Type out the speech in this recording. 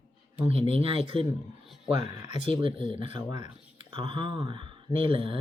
มองเห็นได้ง่ายขึ้นกว่าอาชีพอื่น ๆนะคะว่าอ๋อนี่เหรอ